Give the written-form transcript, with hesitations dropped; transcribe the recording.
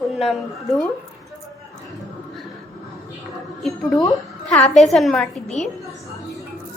ఉన్నాం. ఇప్పుడు క్యాబేజ్ అన్నమాట ఇది.